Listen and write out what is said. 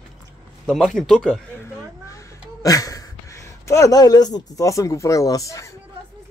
Да махнем тока. Това е най-лесното, това съм го правил аз.